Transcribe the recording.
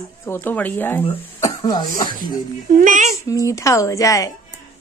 तो बढ़िया है। मैं मीठा हो जाए।